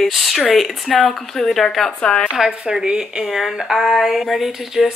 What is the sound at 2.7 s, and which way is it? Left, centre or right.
Speech, centre.